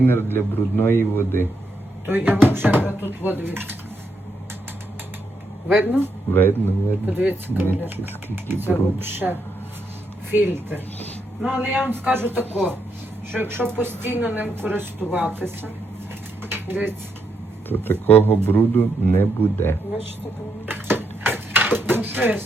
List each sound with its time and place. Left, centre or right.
0.0 s a man's voice: left
2.0 s speech: right
5.8 s speech: right
6.3 s a man's voice: left
7.1 s speech: right
10.3 s speech: right
16.4 s a sound: right
17.7 s a man's voice: left
20.7 s a sound: right
21.2 s dishes: right